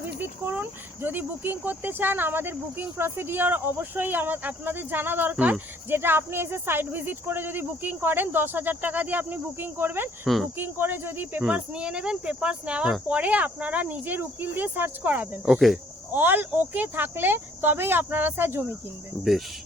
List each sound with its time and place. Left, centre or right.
0.2 s speech: right
5.9 s speech: right
11.4 s speech: centre
15.4 s speech: centre
16.1 s speech: right